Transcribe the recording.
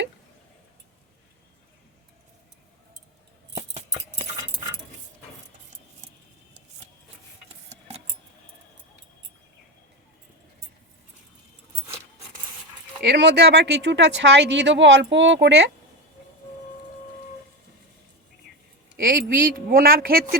এর মধ্যে আবার কিছুটা ছাই দিয়ে দেবো অল্প করে। এই বীজ বোনার ক্ষেত্রে।